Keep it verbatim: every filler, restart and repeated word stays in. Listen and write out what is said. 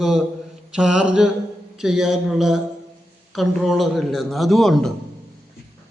Charge ചെയ്യാനുള്ള controller ഇല്ലെന്ന്. അതുമുണ്ട്.